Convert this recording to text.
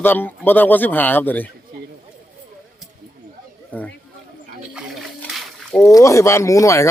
บ่ต่ำกว่า 15 ครับตัวนี้ โอ้ย บ้านหมูหน่อยครับ